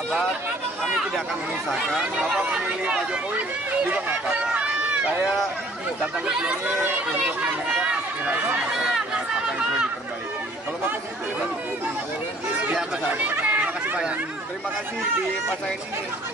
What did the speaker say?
Kami tidak akan memisahkan, Bapak memilih Pak Jokowi juga nggak apa-apa. Saya datang ke sini untuk mengangkat aspirasi masyarakat, apa yang perlu diperbaiki. Kalau Bapak mau pilih Pak Jokowi, Ya, terima kasih banyak. Terima kasih di Pasar ini.